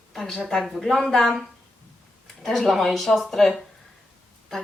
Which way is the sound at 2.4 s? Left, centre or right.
Centre.